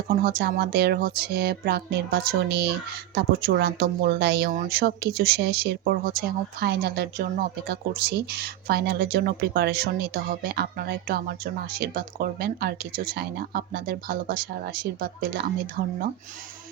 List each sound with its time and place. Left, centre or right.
0.1 s speech: right